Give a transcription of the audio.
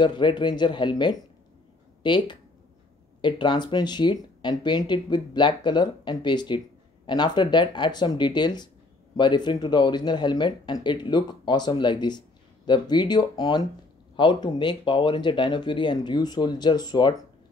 Red Ranger helmet, take a transparent sheet and paint it with black color and paste it, and after that add some details by referring to the original helmet, and it look awesome like this. The video on how to make Power Ranger Dino Fury and Ryusoulger sword.